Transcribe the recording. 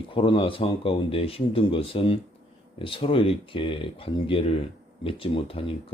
코로나 상황 가운데 힘든 것은 서로 이렇게 관계를 맺지 못하니까.